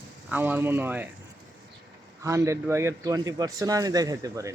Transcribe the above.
আমার মনে হয় 100 ভাগের 20% আমি দেখাইতে পারি।